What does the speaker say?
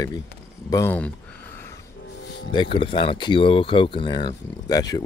Baby. Boom. They could have found a kilo of coke in there. That shit.